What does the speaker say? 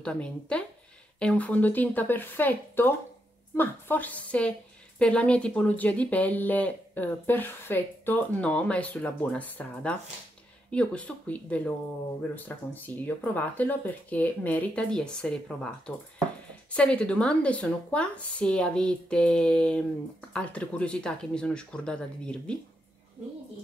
Assolutamente. È un fondotinta perfetto? Ma forse per la mia tipologia di pelle perfetto no, ma è sulla buona strada. Io questo qui ve lo straconsiglio, provatelo perché merita di essere provato. Se avete domande sono qua, se avete altre curiosità che mi sono scordata di dirvi.